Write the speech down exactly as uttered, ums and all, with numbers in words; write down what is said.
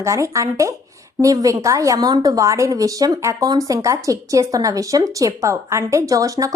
కానీ అంటే నువ్వు ఇంకా అమౌంట్ వాడిన విషయం, అకౌంట్స్ ఇంకా చెక్ చేస్తున్న విషయం చెప్పావు అంటే జ్యోత్స్నకు.